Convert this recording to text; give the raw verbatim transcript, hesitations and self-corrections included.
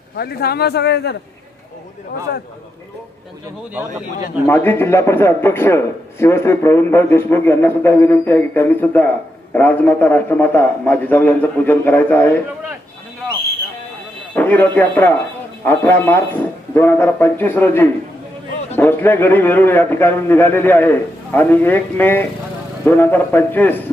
खाली थांबा सगळे जर. हो सर. माजी जिल्हा परिषद अध्यक्ष शिवश्री प्रवीणभाई देशमुख यांना सुद्धा विनंती आहे की त्यांनी सुद्धा राजमाता राष्ट्रमाता मा जिजाऊ यांचं पूजन करायचं आहे. ही रथयात्रा अठरा मार्च दोन हजार पंचवीस रोजी भोसले गडी वेरूळ या ठिकाणून निघालेली आहे आणि एक मे दोन हजार पंचवीस.